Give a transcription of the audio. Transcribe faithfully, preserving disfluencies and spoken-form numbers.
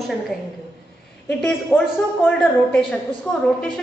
कहेंगे। It is also called rotation. उसको rotation.